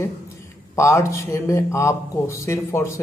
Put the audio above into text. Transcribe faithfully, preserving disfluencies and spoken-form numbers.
Part छः में आपको सिर्फ और सिर्फ।